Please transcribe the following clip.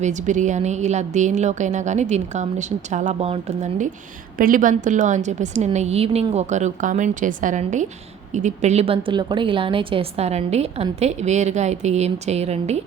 Veg biryani ఇలా దేనిలోకైనా కానీ దీని కాంబినేషన్ చాలా బాగుంటుందండి. పెళ్లి బంతుల్లో అని చెప్పేసి నిన్న ఈవినింగ్ ఒకరు కామెంట్ చేశారండి. ఇది పెళ్లి బంతుల్లో కూడా ఇలానే చేస్తారండి, అంతే, వేరుగా అయితే ఏం చేయరండి.